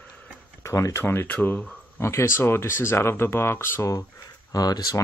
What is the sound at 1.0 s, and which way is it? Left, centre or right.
Speech, left.